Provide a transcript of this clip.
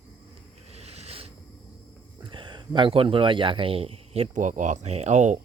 บางคนเพิ่นว่าอยากให้เห็ดปวกออกให้เอา